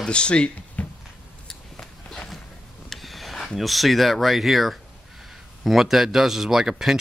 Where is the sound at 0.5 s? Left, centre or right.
Left.